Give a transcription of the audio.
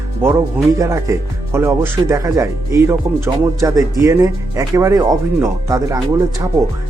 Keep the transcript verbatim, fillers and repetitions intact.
বড় ভূমিকা রাখে। ফলে অবশ্যই দেখা যায় এই রকম যমজ যাদের ডিএনএ একেবারে অভিন্ন, তাদের আঙুলের ছাপও।